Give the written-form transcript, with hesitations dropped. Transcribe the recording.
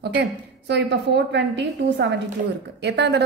Okay, so இப்போ 420 272 இருக்குது. எத்தனை தடவை?